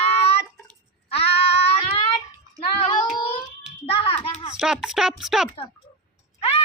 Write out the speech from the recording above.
8, 8, 9, 10. Stop, stop, stop.